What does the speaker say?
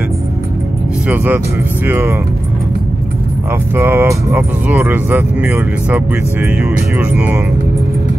Все автообзоры затмили события Южного.